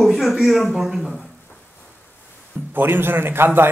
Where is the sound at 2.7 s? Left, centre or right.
Right.